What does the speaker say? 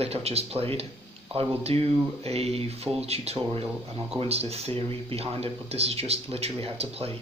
Lick I've just played. I will do a full tutorial and I'll go into the theory behind it, but this is just literally how to play.